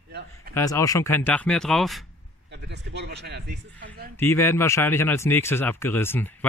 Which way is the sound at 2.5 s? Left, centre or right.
Right.